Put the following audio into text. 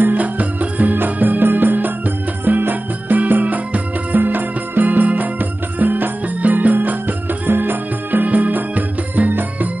(no speech)